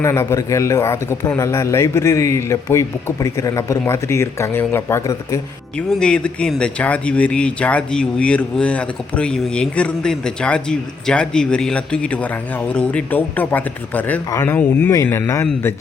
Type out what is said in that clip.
நபர்கள், அதுக்கப்புறம் நல்லா லைப்ரரியில் போய் புக்கு படிக்கிற நபர் மாதிரி இருக்காங்க இவங்கள பார்க்குறதுக்கு. இவங்க எதுக்கு இந்த ஜாதி வெறி, ஜாதி உயர்வு, அதுக்கப்புறம் இவங்க எங்கேருந்து இந்த ஜாதி வெறியெல்லாம் தூக்கிட்டு வராங்க, அவர் ஒரே டவுட்டாக பார்த்துட்டு இருப்பார். ஆனால் உண்மை என்னென்னா, இந்த